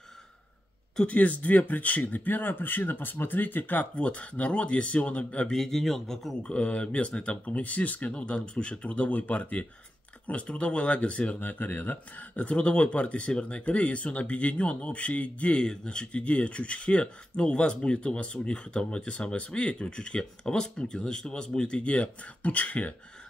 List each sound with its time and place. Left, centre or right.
1.0 s speech: left
2.2 s speech: left
3.9 s speech: left
5.5 s speech: centre
6.5 s speech: left
8.1 s speech: left
11.4 s speech: left
12.4 s speech: left
15.6 s speech: left